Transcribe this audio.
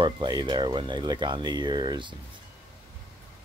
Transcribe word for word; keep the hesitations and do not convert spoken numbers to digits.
Foreplay there when they lick on the ears.